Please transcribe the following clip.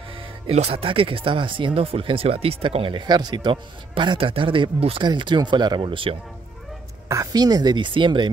Los ataques que estaba haciendo Fulgencio Batista con el ejército para tratar de buscar el triunfo de la revolución. A fines de diciembre de